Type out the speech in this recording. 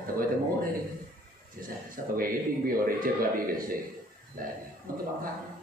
Tako ètemmo orèng. Sapa èdhing bi' orèng, jhâ' bi' pèssè. Lah, mon tepang.